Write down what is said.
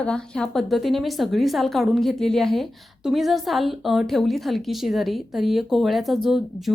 बघा, ह्या पद्धतीने मी सगळी साल काढून घेतलेली आहे. तुम्ही जर साल ठेवलीत हलकीशी जरी, तरी कोहळ्याचा जो ज्यूस.